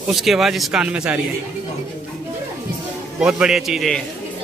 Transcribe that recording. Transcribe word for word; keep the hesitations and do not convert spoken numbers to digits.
उसकी आवाज़ इस कान में से आ रही है। बहुत बढ़िया चीज़ है ये।